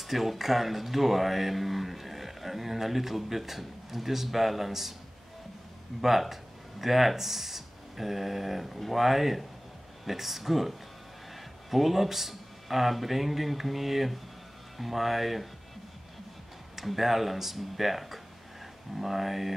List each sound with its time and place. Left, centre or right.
0.0 s speech: centre
5.9 s speech: centre
11.7 s speech: centre
16.7 s speech: centre